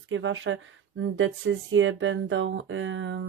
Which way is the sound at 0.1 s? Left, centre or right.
Right.